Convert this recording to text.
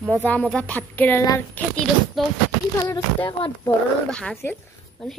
মজা মজা ভাত কেৰেলাৰ খেতি দোস্ত। ইফালে দোস্ত অকণমান বৰল বাহা আছিল মানে।